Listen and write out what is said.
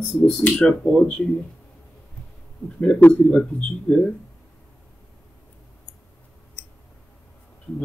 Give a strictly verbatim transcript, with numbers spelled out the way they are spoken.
Você já pode. A primeira coisa que ele vai pedir é.